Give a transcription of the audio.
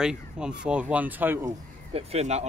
151 total. Bit thin that one.